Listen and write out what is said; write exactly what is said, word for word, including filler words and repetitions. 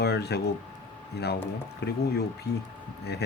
제곱이 나오고 그리고 요 b에.